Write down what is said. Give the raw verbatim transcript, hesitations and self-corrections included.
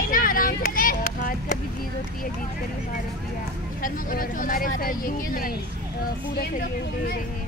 हार कर भी जीत होती है, जीत कर भी हार होती है। और हमारे सर धूप में पूरा सहयोग दे रहे हैं।